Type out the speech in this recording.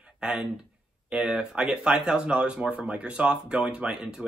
And if I get $5,000 more from Microsoft going to my